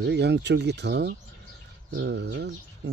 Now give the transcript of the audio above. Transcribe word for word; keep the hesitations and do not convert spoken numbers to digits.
양쪽이 다 어,